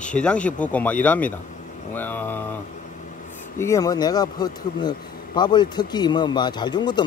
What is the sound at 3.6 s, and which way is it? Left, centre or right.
Speech, centre.